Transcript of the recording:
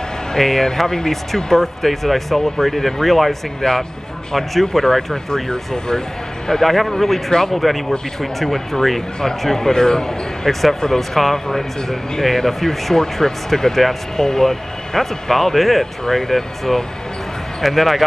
And having these two birthdays that I celebrated and realizing that on Jupiter I turned 3 years old, right? I haven't really traveled anywhere between 2 and 3 on Jupiter, except for those conferences and a few short trips to Gdansk, Poland. That's about it, right? And then I got